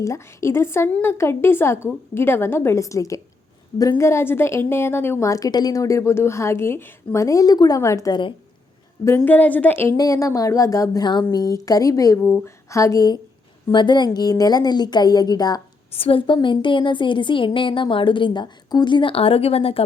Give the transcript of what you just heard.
ಇಲ್ಲ, ಇದ್ರ ಸಣ್ಣ ಕಡ್ಡಿ ಸಾಕು ಗಿಡವನ್ನು ಬೆಳೆಸಲಿಕ್ಕೆ. ಭೃಂಗರಾಜದ ಎಣ್ಣೆಯನ್ನು ನೀವು ಮಾರ್ಕೆಟಲ್ಲಿ ನೋಡಿರ್ಬೋದು, ಹಾಗೆ ಮನೆಯಲ್ಲೂ ಕೂಡ ಮಾಡ್ತಾರೆ. ಭೃಂಗರಾಜದ ಎಣ್ಣೆಯನ್ನು ಮಾಡುವಾಗ ಬ್ರಾಹ್ಮಿ, ಕರಿಬೇವು, ಹಾಗೆ ಮದರಂಗಿ, ನೆಲನೆಲ್ಲಿಕಾಯಿಯ ಗಿಡ, ಸ್ವಲ್ಪ ಮೆಂತೆಯನ್ನು ಸೇರಿಸಿ ಎಣ್ಣೆಯನ್ನು ಮಾಡೋದ್ರಿಂದ ಕೂದಲಿನ ಆರೋಗ್ಯವನ್ನು.